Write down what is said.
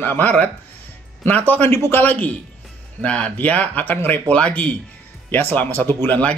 Maret, NATO akan dibuka lagi. Nah, dia akan ngerepo lagi ya selama 1 bulan lagi.